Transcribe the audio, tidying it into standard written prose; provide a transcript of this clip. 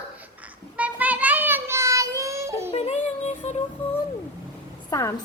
เป็นไปได้ยังไง เป็นไปได้ยังไงคะทุกคน